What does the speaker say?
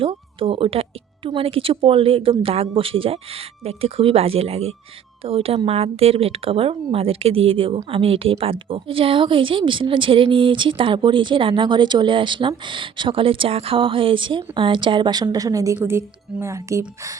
তো ওটা একটু মানে কিছু পড়লে একদম দাগ বসে যায়, দেখতে খুবই বাজে লাগে। তো ওইটা মাদের বেড কভার মাদেরকে দিয়ে দেবো, আমি এটাই পাতবো। যাই হোক, এই যে বিছানাটা ঝেড়ে নিয়েছি, তারপর এই যে রান্নাঘরে চলে আসলাম। সকালে চা খাওয়া হয়েছে, চায়ের বাসন টাসন এদিক ওদিক আর কি।